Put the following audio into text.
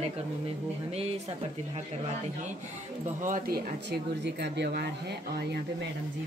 कार्यक्रमों में वो हमेशा प्रतिभाग करवाते हैं। बहुत ही अच्छे गुरुजी का व्यवहार है। और यहाँ पे मैडम जी।